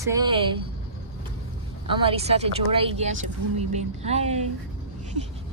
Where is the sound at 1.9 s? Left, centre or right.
Centre.